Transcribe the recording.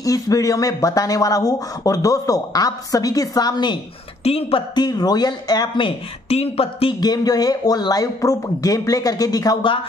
इस वीडियो में बताने वाला हूं। और दोस्तों आप सभी के सामने तीन पत्ती रॉयल ऐप में तीन पत्ती गेम जो है वो live proof game play करके दिखाऊंगा।